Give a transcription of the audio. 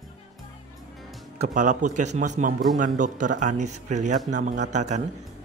Kepala Puskesmas Mamburungan Dr. Anis Priliatna mengatakan,